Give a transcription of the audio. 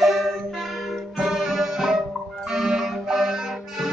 (no speech)